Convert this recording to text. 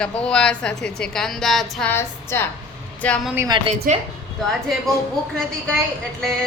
પૌવા સાથે છે કાંદા, છાશ, ચા. ચા મમ્મી માટે છે. તો આજે બહુ ભૂખ નથી કાંઈ, એટલે.